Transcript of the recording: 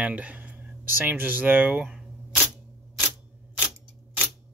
And seems as though